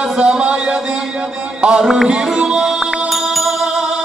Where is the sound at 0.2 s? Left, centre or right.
Centre.